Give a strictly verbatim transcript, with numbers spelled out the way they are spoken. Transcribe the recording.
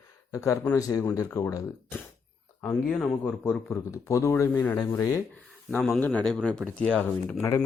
கற்பனை செய்து கொண்டிருக்கக்கூடாது. அங்கேயும் நமக்கு ஒரு பொறுப்பு இருக்குது. பொது உடைமை நடைமுறையை நாம் அங்கு நடைமுறைப்படுத்தியே ஆக வேண்டும். நடைமுறை.